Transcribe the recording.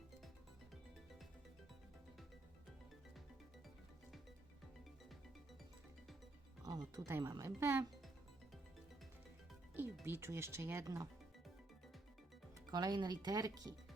O, tutaj mamy B. I w biczu jeszcze jedno. Kolejne literki.